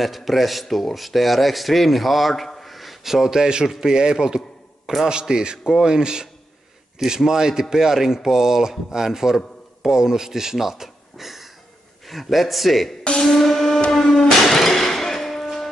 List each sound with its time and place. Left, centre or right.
0.0 s a man's voice: centre
7.2 s speech: centre
13.2 s music: centre
13.7 s music: left
14.1 s music: centre